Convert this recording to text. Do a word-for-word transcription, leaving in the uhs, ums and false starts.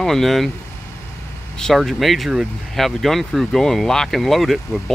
And then Sergeant Major would have the gun crew go and lock and load it with